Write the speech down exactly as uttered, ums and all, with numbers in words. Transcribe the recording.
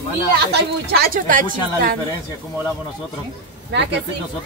Mira, hasta el muchacho está Escuchan la diferencia, cómo hablamos nosotros. ¿Verdad que sí? Nosotros.